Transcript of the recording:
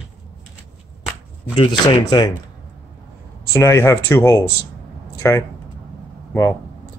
Do the same thing. So now you have two holes, okay? Well,